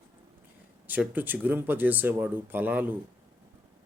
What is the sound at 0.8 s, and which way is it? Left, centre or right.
Speech, centre.